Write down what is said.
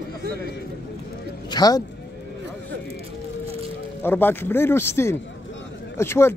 شحال؟ 4 ملايين و60. اشوال.